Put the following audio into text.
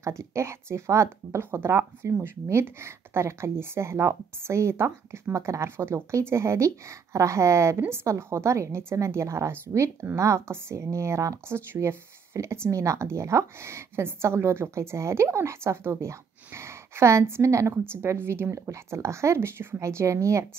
الاحتفاظ بالخضره في المجمد بطريقة اللي سهلة بسيطة. كيف ما كنعرفوا هاد الوقيته هذه راه بالنسبة للخضر يعني الثمن ديالها راه زوين ناقص، يعني راه نقصت شوية في الاثمنه ديالها، فنستغلوا هاد الوقيته هذه ونحتفظوا بها. فنتمنى انكم تتبعوا الفيديو من الأول حتى الأخير باش تشوفوا معايا جميع.